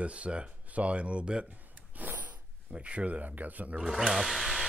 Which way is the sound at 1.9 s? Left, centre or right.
Right.